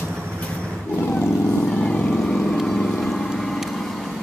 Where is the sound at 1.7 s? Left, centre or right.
Centre.